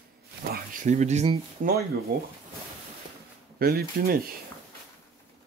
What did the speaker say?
Ach, ich liebe diesen Neugeruch. Wer liebt ihn nicht?